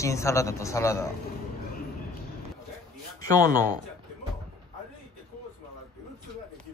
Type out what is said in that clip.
チンサラダとサラダ。今日の。